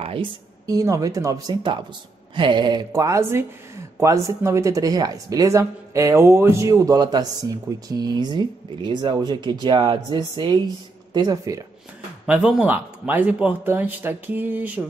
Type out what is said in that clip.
R$ 192,99. É, quase R$ 193, beleza? Hoje o dólar tá 5,15, beleza? Hoje aqui é dia 16, terça-feira. Mas vamos lá, o mais importante tá aqui, deixa eu